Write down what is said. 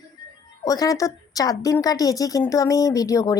ওইখানে তো 4 দিন কাটিয়েছি, কিন্তু আমি ভিডিও করি।